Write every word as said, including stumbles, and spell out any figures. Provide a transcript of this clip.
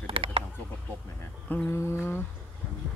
เดี๋ยวจะทางสกปรกหน่อยนะ อืม มัน